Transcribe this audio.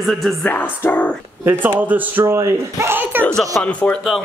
It's a disaster. It's all destroyed. It was a fun fort though.